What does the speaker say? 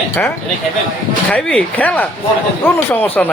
হ্যাঁ, খাইবি, খেলা কোনো সমস্যা নাই।